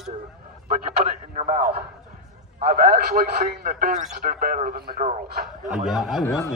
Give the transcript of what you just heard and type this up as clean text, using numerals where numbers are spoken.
But you put it in your mouth. I've actually seen the dudes do better than the girls. Yeah, I won.